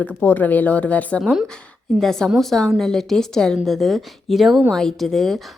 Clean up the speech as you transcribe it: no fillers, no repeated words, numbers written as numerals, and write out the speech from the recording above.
போடுற வேலை ஒரு வருஷமும். இந்த சமோசாவும் நல்ல டேஸ்ட்டாக இருந்தது. இரவும் ஆயிட்டுது.